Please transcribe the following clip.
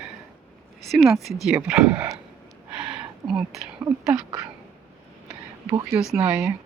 17 євро. От так. Бог його знає.